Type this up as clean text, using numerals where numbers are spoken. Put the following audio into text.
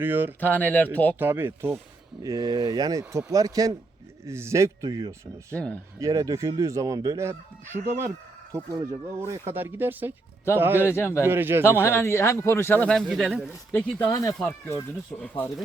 Taneler tok. Tabii tok. Yani toplarken zevk duyuyorsunuz. Değil mi? Yere döküldüğü zaman böyle şurada var toplanacak. Oraya kadar gidersek daha Tamam, göreceğim ben. Tamam, Göreceğiz inşallah. hemen hem konuşalım hem gidelim. Peki daha ne fark gördünüz Fahri Bey?